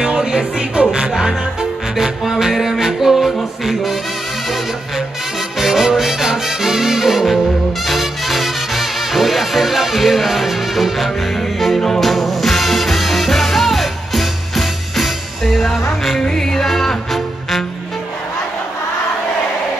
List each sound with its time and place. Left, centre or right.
0.0 s music: centre
5.6 s music: centre
16.2 s music: centre